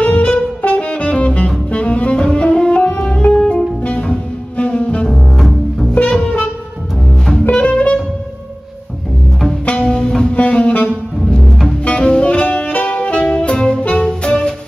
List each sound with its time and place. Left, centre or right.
0.0 s saxophone: left
0.6 s music: left
5.0 s double bass: centre
5.9 s music: centre
7.5 s saxophone: left
9.5 s music: left
10.3 s music: left
11.4 s music: centre
11.8 s music: centre